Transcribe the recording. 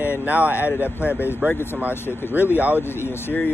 And now I added that plant-based burger to my shit, because really I was just eating cereal.